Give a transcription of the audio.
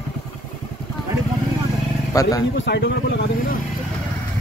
पता। इन्हीं को साइडों में को लगा देंगे ना।